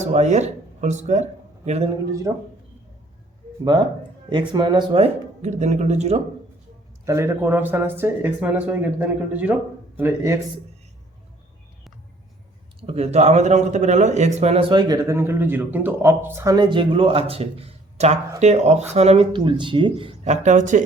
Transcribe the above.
Y এর whole square greater than equal to 0 বা x minus y greater than equal to 0। তাহলে এটা কোন অপশান আসছে? X minus y greater than equal to 0। তাহলে x, ওকে, তো আমাদের অঙ্কতে বেরোলো x minus y greater than equal to 0। কিন্তু অপশানে যেগুলো আছে, চারটে অপশান আমি তুলছি, একটা হচ্ছে।